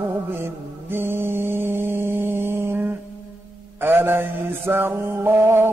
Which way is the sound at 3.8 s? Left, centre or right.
Right.